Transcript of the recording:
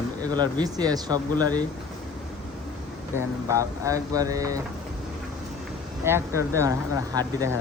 এগুলার বিসিএস সবগুলারই দেখেন, একবারে একটার দেখেন হাড্ডি দেখা।